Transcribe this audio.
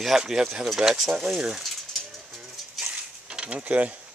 Do you have to have it back slightly, or? Mm-hmm. Okay.